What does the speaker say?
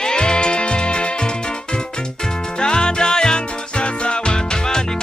Dada yangu sasa watamani.